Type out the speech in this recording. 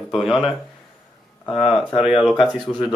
Wypełnione, a seria lokacji służy do